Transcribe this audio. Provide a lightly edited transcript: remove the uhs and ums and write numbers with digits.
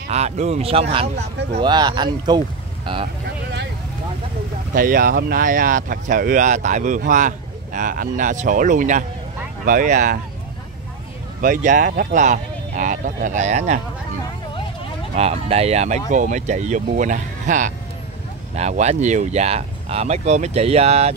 Đường song hành của anh Cu. Thì hôm nay thật sự tại vườn hoa anh sổ luôn nha, với giá rất là rẻ nha. Đây mấy cô mấy chị vô mua nè. Quá nhiều dạ. Mấy cô mấy chị.